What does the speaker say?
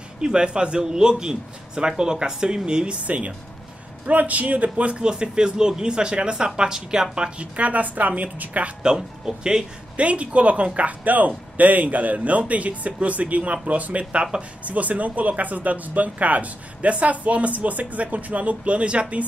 E vai fazer o login. Você vai colocar seu e-mail e senha. Prontinho, depois que você fez login, você vai chegar nessa parte aqui, que é a parte de cadastramento de cartão, ok? Tem que colocar um cartão? Tem, galera. Não tem jeito de você prosseguir uma próxima etapa se você não colocar seus dados bancários. Dessa forma, se você quiser continuar no plano, já tem